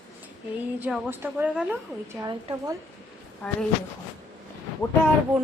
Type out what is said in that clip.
এই যে অবস্থা করে গেল, ওই যে আরেকটা বল, আর এই দেখো ওটা আর।